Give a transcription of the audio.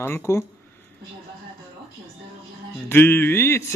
Ранку. Дивіться.